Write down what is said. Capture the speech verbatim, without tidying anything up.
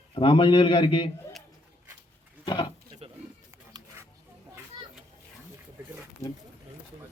రామాంజనేయులు గారికి, ఇంకా.